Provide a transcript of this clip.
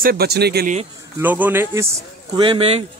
से बचने के लिए लोगों ने इस कुएं में